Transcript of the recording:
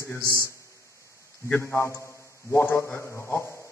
Is giving out water of.